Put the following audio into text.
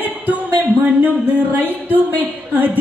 തുമേ മനം നിറൈന്തുമേ.